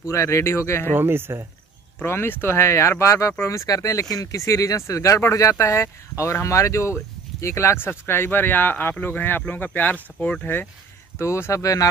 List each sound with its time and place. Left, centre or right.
0.0 s speech: left
0.9 s speech: right
2.0 s speech: left
11.1 s speech: left